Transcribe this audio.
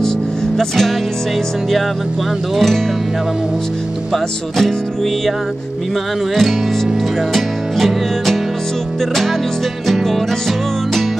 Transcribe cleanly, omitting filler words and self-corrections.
Las calles se incendiaban cuando caminábamos, tu paso destruía mi mano en tu cintura y en los subterráneos de mi corazón.